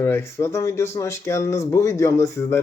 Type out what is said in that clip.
Xplaton videosuna hoş geldiniz. Bu videomda sizlere